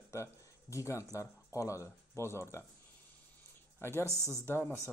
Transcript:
Katta gigantlar qoladi bozorda. Agar sizda, masalan.